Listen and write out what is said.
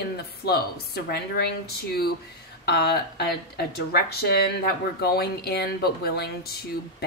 In the flow, surrendering to a direction that we're going in, but willing to